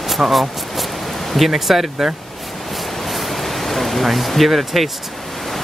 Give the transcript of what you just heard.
Uh-oh. I'm getting excited there. All right, give it a taste.